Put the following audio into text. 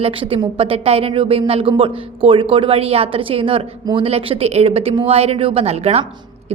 3,38,000 രൂപയും നൽകുമ്പോൾ കോഴിക്കോട് വഴി യാത്ര ചെയ്യുന്നവർ 3,73,000 രൂപ നൽകണം.